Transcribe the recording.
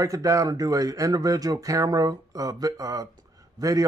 Break it down and do a individual camera video.